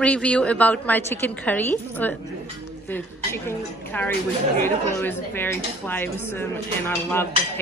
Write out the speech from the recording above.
Review about my chicken curry. The chicken curry was beautiful. It was very flavoursome and I loved the